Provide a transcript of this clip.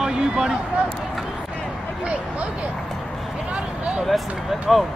All you, buddy. Wait, Logan. You're not in Oh, that's the, oh.